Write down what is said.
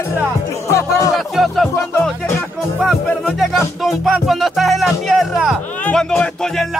Es tan gracioso cuando llegas con pan, pero no llegas con pan cuando estás en la tierra. Cuando estoy en la